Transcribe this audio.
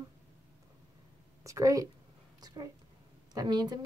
It's great. It's great. That means I'm